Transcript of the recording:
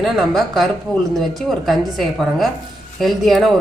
நம்ம கருப்பு உளுந்து வச்சு ஒரு கஞ்சி செய்ய போகிறோங்க. ஹெல்த்தியான ஒரு.